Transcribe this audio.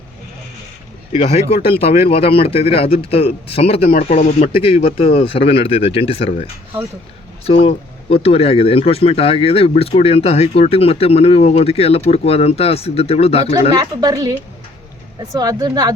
ಈಗ ಹೈಕೋರ್ಟಲ್ಲಿ ತಾವೇನು ವಾದ ಮಾಡ್ತಾ ಇದ್ರಿ, ಅದ್ರ ಸಮರ್ಥನೆ ಮಾಡ್ಕೊಳ್ಳೋ ಮಟ್ಟಿಗೆ ಇವತ್ತು ಸರ್ವೆ ನಡೆದಿದೆ, ಜಂಟಿ ಸರ್ವೆ. ಹೌದು. ಸೊ ಒತ್ತುವರಿ ಆಗಿದೆ, ಎನ್ಕ್ರೋಚ್ಮೆಂಟ್ ಆಗಿದೆ, ಬಿಡಿಸ್ಕೊಡಿ ಅಂತ ಹೈಕೋರ್ಟಿಗೆ ಮತ್ತೆ ಮನವಿ ಹೋಗೋದಕ್ಕೆ ಎಲ್ಲ ಪೂರಕವಾದಂಥ ಸಿದ್ಧತೆಗಳು, ದಾಖಲೆಗಳೆಲ್ಲ ಮ್ಯಾಪ್ ಬರಲಿ. ಸೊ ಅದನ್ನ.